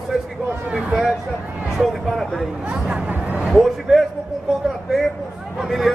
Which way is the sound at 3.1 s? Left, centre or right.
Right.